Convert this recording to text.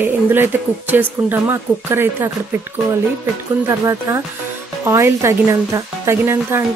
ఎందులో అయితే కుక్ చేసుకుంటామో ఆ కుక్కర్ అయితే అక్కడ పెట్టుకోవాలి. పెట్టుకున్న తర్వాత ఆయిల్ తగినంత.